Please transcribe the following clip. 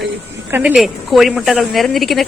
കണ്ടില്ലേ കോഴിമുട്ടകൾ നിരന്നിരിക്കുന്ന.